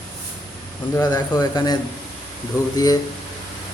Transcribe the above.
বন্ধুরা দেখো, এখানে ধূপ দিয়ে।